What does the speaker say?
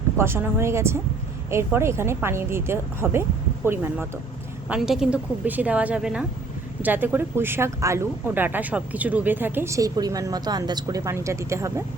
কষানো হয়ে গেছে। এরপরে এখানে পানি দিতে হবে পরিমাণ মতো। পানিটা কিন্তু খুব বেশি দেওয়া যাবে না, যাতে করে পুঁইশাক, আলু ও ডাঁটা সব কিছু ডুবে থাকে, সেই পরিমাণ মতো আন্দাজ করে পানিটা দিতে হবে।